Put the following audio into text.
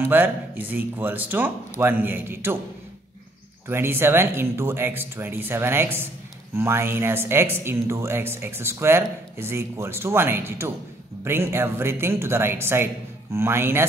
Number is equals to 182. 27 into x 27x minus x into x x square is equals to 182. Bring everything to the right side. Minus.